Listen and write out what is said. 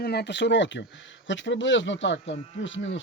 Напис уроків. Хоч приблизно так, там, плюс-мінус.